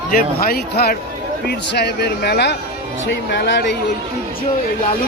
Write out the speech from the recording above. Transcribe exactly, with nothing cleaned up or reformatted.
যে ভাইখাড় পীর সাহেবের মেলা, সেই মেলার এই ঐতিহ্য, এই আলু।